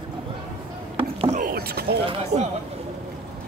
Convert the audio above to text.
Oh, it's cold. Oh.